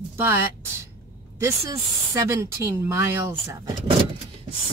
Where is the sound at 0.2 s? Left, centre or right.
Centre.